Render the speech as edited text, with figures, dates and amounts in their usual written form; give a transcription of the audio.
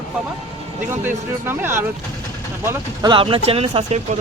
পাবা দিগন্ত ইনস্টিটিউট নামে। আর বলো। দাদা, আপনার চ্যানেলে সাবস্ক্রাইব কত?